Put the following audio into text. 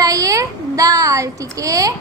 ये दाल, ठीक है।